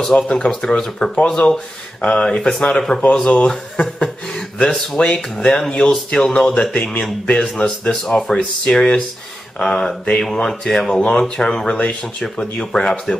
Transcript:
Often comes through as a proposal. If it's not a proposal this week, then you'll still know that they mean business. This offer is serious. They want to have a long-term relationship with you. Perhaps they